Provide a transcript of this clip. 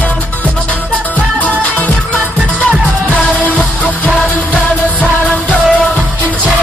내 맘을 다 타버리게 만든다. 나를 먹고 가둔다면 사랑도.